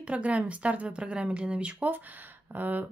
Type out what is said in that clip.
Программе, в стартовой программе для новичков.